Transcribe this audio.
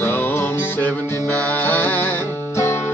From 79.